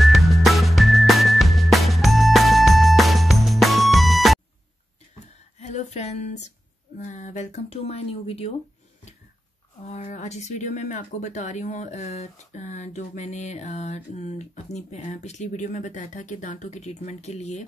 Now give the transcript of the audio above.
Hello friends, welcome to my new video. और आज इस वीडियो में मैं आपको बता रही हूँ जो मैंने अपनी पिछली वीडियो में बताया था कि दांतों की ट्रीटमेंट के लिए।